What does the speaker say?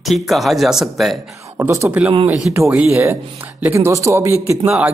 ठीक कहा जा सकता है। और दोस्तों फिल्म हिट हो गई है, लेकिन दोस्तों अब ये कितना।